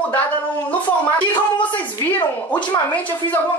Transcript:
Mudada no formato. E como vocês viram, ultimamente eu fiz alguma